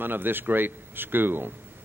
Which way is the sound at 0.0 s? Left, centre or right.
Right.